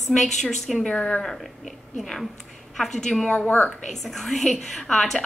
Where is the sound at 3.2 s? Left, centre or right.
Left.